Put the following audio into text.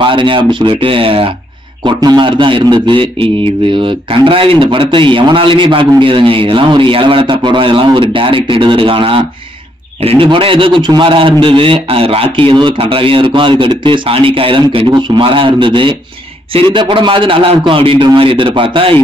பாருங்க அப்படின்னு சொல்லிட்டு கொட்டின மாதிரி தான் இருந்தது. இது கன்றாவி. இந்த படத்தை எவனாலுமே பார்க்க முடியாதுங்க. இதெல்லாம் ஒரு இளவளத்த படம், இதெல்லாம் ஒரு டைரக்டர் எடுத்திருக்கானா. ரெண்டு படம் ஏதோ கொஞ்சம் சுமாரா இருந்தது. ராக்கி ஏதோ கன்றாவியா இருக்கும். அதுக்கு அடுத்து சாணி காயிதம் கொஞ்சம் சுமாரா இருந்தது. சரி, இந்த படம் மாதிரி நல்லா இருக்கும் அப்படின்ற மாதிரி எதிர்பார்த்தா.